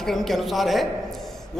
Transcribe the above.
पाठ्यक्रम के अनुसार है।